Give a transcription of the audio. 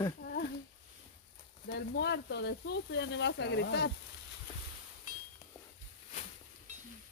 Del muerto, de susto ya no vas a gritar.